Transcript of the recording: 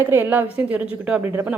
இருக்கிற எல்லா விஷயம் தெரிஞ்சுக்கிட்டோம் அப்படின்றப்ப.